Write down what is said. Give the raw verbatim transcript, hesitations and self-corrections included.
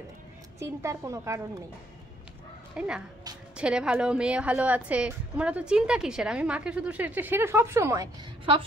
চিন্তার কোনো কারণ নেই, তাই না? ছেলে ভালো, মেয়ে ভালো আছে, তোমরা তো চিন্তা কিসের? আমি মাকে শুধু সেটা সব সময় সব।